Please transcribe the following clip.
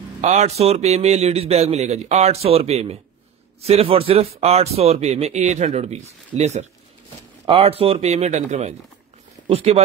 800 रुपये में ladies bag मिलेगा जी, 800 रुपये में, सिर्फ और सिर्फ 800 रुपये में, 800 रुपीज। ले सर, 800 रुपये में डन करवाएं जी। उसके बाद।